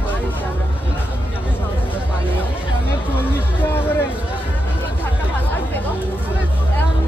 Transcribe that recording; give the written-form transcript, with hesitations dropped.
আমরা।